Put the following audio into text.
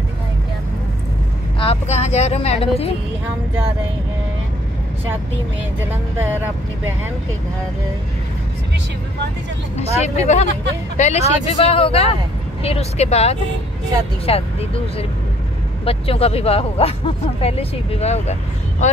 आप कहाँ जा रहे हो मैडम जी? हम जा रहे हैं शादी में जलंधर, अपनी बहन के घर। शिव विवाह, पहले शिव विवाह होगा, फिर उसके बाद शादी, दूसरे बच्चों का विवाह होगा। पहले शिव विवाह होगा। और।